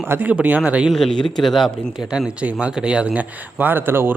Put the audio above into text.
அதிகப்படியான ரயில்கள் இருக்கிறதா அப்படின்னு கேட்டால் நிச்சயமாக கிடையாதுங்க. வாரத்தில் ஒரு